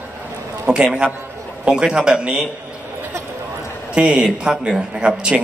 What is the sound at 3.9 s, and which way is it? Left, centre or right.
A man's voice, right.